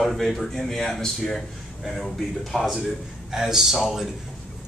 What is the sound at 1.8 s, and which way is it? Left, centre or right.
A man's voice, centre.